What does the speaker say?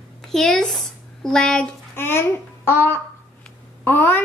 His leg and on.